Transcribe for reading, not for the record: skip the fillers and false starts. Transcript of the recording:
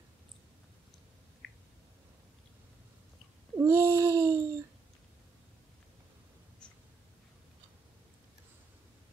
Yay!